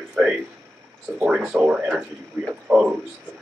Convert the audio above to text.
Faith supporting solar energy, we oppose the